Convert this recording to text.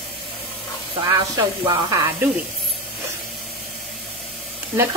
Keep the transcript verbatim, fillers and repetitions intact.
So I'll show you all how I do this. Nicole.